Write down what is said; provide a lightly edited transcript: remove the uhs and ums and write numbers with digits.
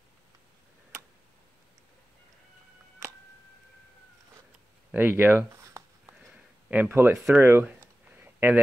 There you go. And pull it through, and